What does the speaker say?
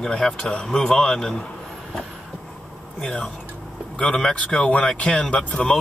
Going to have to move on and, you know, go to Mexico when I can, but for the most